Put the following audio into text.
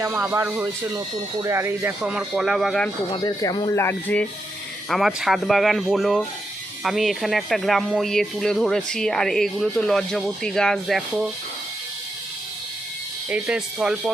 আবার হয়েছে নতুন করে। আর এই দেখো আমার কলা বাগান, তোমাদের কেমন লাগছে আমার ছাদ বাগান বলো। আমি এখানে একটা গ্রাম্য ইয়ে তুলে ধরেছি। আর এইগুলো তো লজ্জাবতী গাছ দেখো, এইটা স্থলপদ্ম।